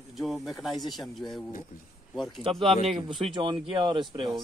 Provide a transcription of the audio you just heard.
जो मैकेनाइजेशन जो है वो वर्किंग। तब तो आपने स्विच ऑन किया और स्प्रे हो।